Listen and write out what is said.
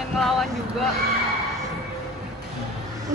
Ngelawan juga.